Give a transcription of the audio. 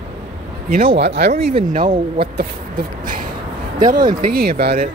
You know what? I don't even know what the now that I'm thinking about it,